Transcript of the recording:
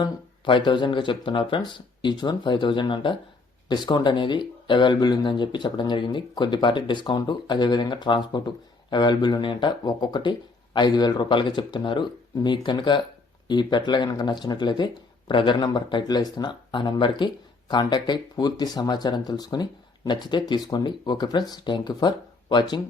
5,000గా చెప్తున్నారు friends. Each one 5,000 అంట. Discount అనేది అవైలబుల్ ఉందని చెప్పి చెప్పడం జరిగింది. కొద్దిపాటి డిస్కౌంట్, అదేవిధంగా ట్రాన్స్పోర్ట్ అవైలబుల్ ఉన్నాయంట. ఒక్కొక్కటి 5,000 రూపాయలుగా చెప్తున్నారు. మీకు కనుక ఈ పెట్టెలు కనుక నచ్చినట్లయితే brother number title ఇస్తున్నా, ఆ నెంబర్కి కాంటాక్ట్ అయ్యి పూర్తి సమాచారం తెలుసుకుని నచ్చితే తీసుకోండి. Okay friends, thank you for watching.